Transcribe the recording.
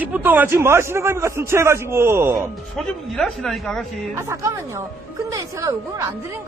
10분 동안 지금 뭐 하시는 겁니까? 술 취해가지고. 소지분 일하시나니까 아가씨. 아, 잠깐만요. 근데 제가 요금을 안 드린